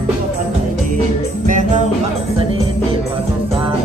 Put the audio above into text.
ก็พันไหนดี แม่น้องมักเสน่ห์ที่ว่าสาว